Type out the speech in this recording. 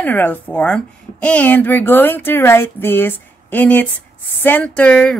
General form, and we're going to write this in its center